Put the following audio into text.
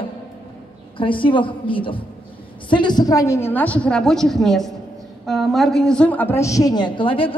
красивых видов. С целью сохранения наших рабочих мест мы организуем обращение к главе.